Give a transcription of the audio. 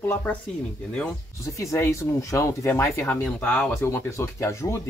Pular pra cima, entendeu? Se você fizer isso num chão, tiver mais ferramental, assim, uma pessoa que te ajude,